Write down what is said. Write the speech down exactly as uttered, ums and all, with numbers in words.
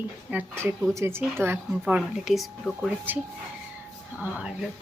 রাত্রে পৌঁছেছি, তো এখন ফর্মালিটিস পুরো করেছি। আর।